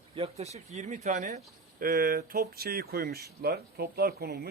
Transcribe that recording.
Yaklaşık 20 tane top şeyi koymuşlar. Toplar konulmuş.